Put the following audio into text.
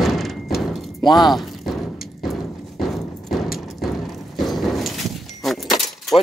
Wow. Oh, what?